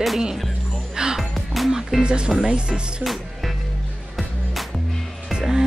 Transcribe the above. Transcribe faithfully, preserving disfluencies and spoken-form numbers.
That in. Oh my goodness, that's from Macy's too. Dang.